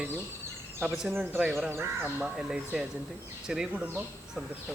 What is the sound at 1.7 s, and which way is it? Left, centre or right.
Speech, right.